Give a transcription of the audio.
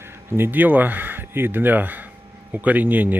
Не дело. И для укоренения.